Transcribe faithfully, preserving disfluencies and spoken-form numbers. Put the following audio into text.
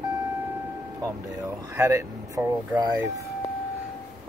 Palmdale. Had it in four-wheel drive.